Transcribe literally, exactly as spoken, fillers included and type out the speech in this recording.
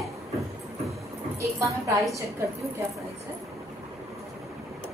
एक बार मैं price check करती हूँ क्या प्राइस है।